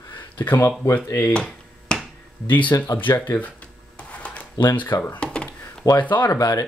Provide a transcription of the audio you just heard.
to come up with a decent objective lens cover. Well, I thought about it.